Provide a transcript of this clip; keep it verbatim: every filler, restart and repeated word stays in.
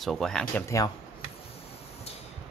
Sổ của hãng kèm theo.